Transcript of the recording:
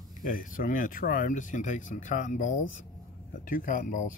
Okay, so I'm going to try. I'm just going to take some cotton balls. Got two cotton balls.